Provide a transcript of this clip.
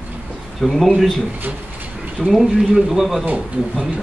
정몽준 씨가 있죠. 정몽준 씨는 누가 봐도 우파입니다.